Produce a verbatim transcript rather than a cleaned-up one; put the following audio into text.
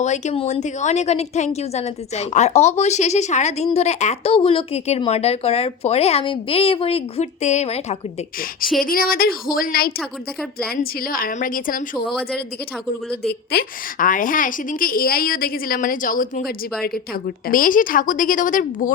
সবাইকে মন থেকে অনেক অনেক thank you জানাতে চাই। আর অবশেষে সারা দিন ধরে এতগুলো কেকের মার্ডার করার পরে আমি বেরিয়ে পড়ি ঘুরতে, মানে ঠাকুর দেখতে। সেদিন আমাদের হোল নাইট ঠাকুর দেখার প্ল্যান ছিল, আর আমরা গিয়েছিলাম শোভাবাজারের দিকে ঠাকুরগুলো দেখতে। আর হ্যাঁ, সেদিনকে এআইও দেখেছিলাম, মানে জগৎ মুখার্জি পার্কের ঠাকুরটা। বেশি ঠাকুর দেখে তোমাদের।